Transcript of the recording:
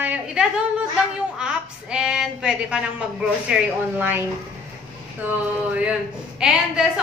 Ida-download lang yung apps and pwede ka nang mag-grocery online. So, yun. And sa